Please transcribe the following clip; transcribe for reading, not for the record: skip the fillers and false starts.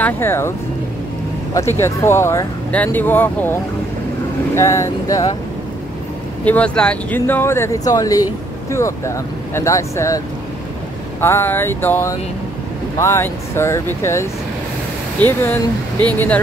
I have a ticket for Dandy Warhol, and he was like, you know that it's only two of them. And I said, I don't mind, sir, because even being in a